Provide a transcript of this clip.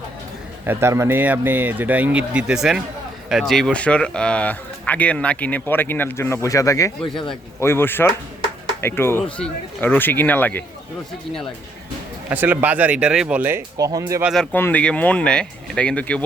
তার মানে আপনি যেটা ইঙ্গিত দিতেছেন, যেই বছর আগে না কিনে পরে কেনার জন্য পয়সা থাকে, বসে থাকে, ওই বছর একটু রশি রশি কিনা লাগে। রশি কিনা লাগে। আসলে বাজার এটারই বলে, কখন যে বাজার কোন দিকে মন নেয় এটা কিন্তু কেউ।